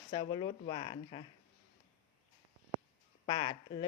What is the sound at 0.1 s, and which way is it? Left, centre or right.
Speech, centre.